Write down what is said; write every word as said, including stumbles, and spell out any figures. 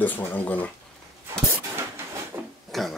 This one I'm gonna kinda.